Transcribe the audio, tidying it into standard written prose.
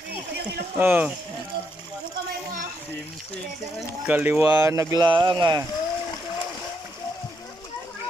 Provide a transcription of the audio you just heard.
Oh. Kaliwanag lang ah.